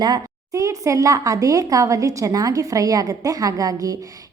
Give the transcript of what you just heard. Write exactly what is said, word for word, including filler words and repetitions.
Seeds ಎಲ್ಲ ಅದೇ ಕಾವಲ್ಲಿ ಚೆನ್ನಾಗಿ ಫ್ರೈ ಆಗುತ್ತೆ. ಹಾಗಾಗಿ.